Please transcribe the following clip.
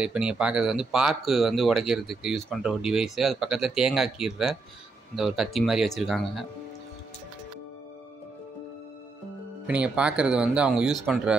இப்போ நீங்கள் பார்க்குறது வந்து பாக்கு வந்து உடைக்கிறதுக்கு யூஸ் பண்ணுற ஒரு டிவைஸு. அது பக்கத்தில் தேங்காய் கீறுற அந்த ஒரு கத்தி மாதிரி வச்சுருக்காங்க. இப்போ நீங்கள் பார்க்குறது வந்து அவங்க யூஸ் பண்ணுற